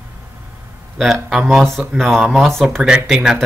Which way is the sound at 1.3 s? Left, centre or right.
Centre.